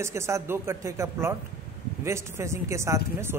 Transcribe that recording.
इसके साथ 2 कट्ठे का plot waste facing के साथ में।